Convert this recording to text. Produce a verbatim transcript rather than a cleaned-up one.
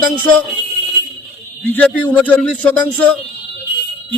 শতাংশ, বিজেপি উনচল্লিশ শতাংশ।